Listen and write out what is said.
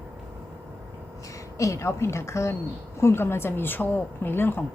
Eight of Pentacles คุณกำลังจะมีโชคในเรื่องของ